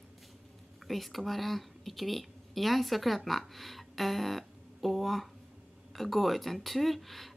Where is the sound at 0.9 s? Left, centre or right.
Centre.